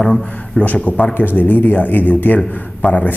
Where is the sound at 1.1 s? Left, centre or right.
Left.